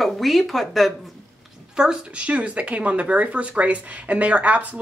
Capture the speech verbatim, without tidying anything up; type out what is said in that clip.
But we put the first shoes that came on the very first Grace, and they are absolutely